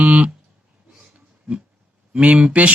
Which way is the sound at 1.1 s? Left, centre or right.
Right.